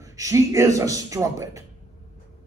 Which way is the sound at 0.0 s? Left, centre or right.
Centre.